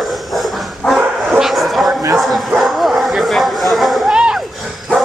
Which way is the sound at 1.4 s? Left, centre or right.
Centre.